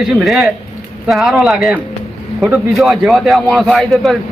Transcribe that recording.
રે તો સારો લાગે એમ. ખોટું બીજો જેવા તેવા માણસો આવી જાય તો.